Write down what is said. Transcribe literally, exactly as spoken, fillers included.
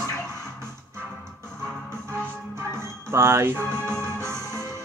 Bye.